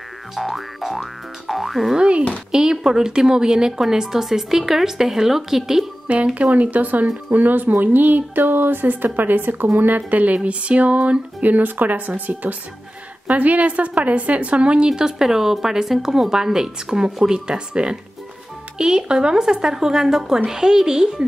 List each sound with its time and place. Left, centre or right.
0.4 s boing: centre
2.0 s speech: right
2.5 s a woman's voice: centre
6.3 s a woman's voice: right
11.4 s a woman's voice: right
14.9 s a woman's voice: centre